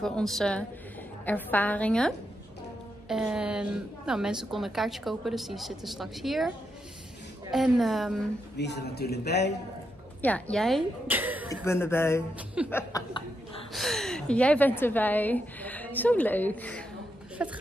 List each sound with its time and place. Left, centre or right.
0.0 s a woman's voice: centre
7.5 s a woman's voice: centre
8.5 s speech: left
10.2 s a woman's voice: centre
11.6 s a woman's voice: centre
17.4 s a woman's voice: centre